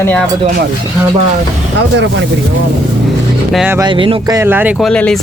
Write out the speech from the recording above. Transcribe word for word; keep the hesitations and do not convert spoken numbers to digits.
અને આ બધું અમારું છે. હા, બસ આવતા રહો પાણીપુરી ખાવા. ને ભાઈ વિનુ કઈ લારી ખોલેલી.